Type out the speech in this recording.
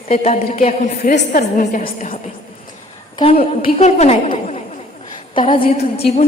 তাই তাদেরকে এখন ফেরেশতার ভূমিকায় আসতে হবে, কারণ বিকল্প নাই তো। তারা যেহেতু জীবন।